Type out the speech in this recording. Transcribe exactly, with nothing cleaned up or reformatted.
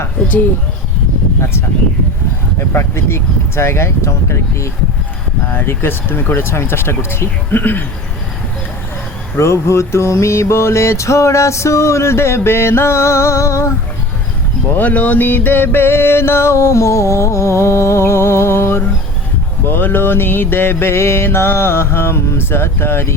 জি। আচ্ছা, এই প্রাকৃতিক জায়গায় চমৎকার একটি রিকোয়েস্ট তুমি করেছো, আমি চেষ্টা করছি। প্রভু তুমি বলেছ রাসূল দেবে না, বলনি দেবে না ওমর, বলনি দেবে না হামজা।